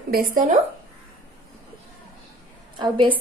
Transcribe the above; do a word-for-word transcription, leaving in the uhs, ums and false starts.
ବେସନ। ଆଉ।